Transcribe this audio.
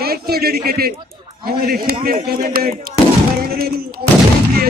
Also dedicated আমাদের supreme commander, honourable.